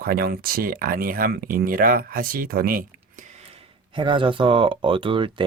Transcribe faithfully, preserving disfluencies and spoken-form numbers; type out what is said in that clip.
관영치 아니함이니라 하시더니 해가 져서 어두울 때.